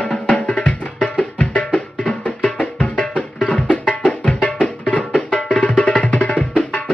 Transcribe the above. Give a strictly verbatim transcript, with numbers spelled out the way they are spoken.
(no speech)